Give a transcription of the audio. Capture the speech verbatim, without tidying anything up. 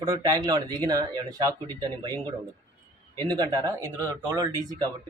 ఇప్పుడు ట్యాంక్లో ఏమైనా దిగినా ఏమైనా షాక్ కొట్టిద్దని భయం కూడా ఉండదు. ఎందుకంటారా, ఇందులో టోటల్ డీసీ కాబట్టి.